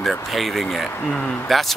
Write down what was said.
They're paving it. That's